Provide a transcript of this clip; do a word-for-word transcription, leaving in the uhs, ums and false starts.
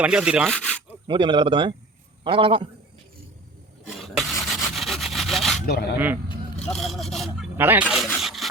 வண்டி சுத்திட்டு மூட்டி மேலே வேலை பார்த்தவன். வணக்கம் வணக்கம். ம், அதான் எனக்கு.